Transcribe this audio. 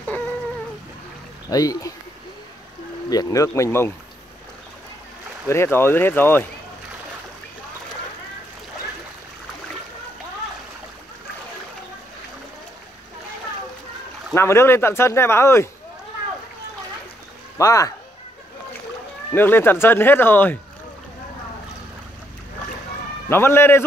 Đấy, biển nước mênh mông. Ướt hết rồi, ướt hết rồi. Nằm ở nước lên tận sân đây bà ơi. Ba. Nước lên tận sân hết rồi. Nó vẫn lên đây.